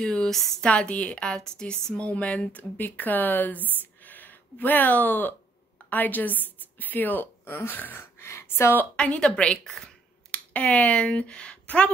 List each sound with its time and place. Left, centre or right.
0.0 s a woman's voice: centre
0.7 s speech: centre
8.9 s a woman's voice: centre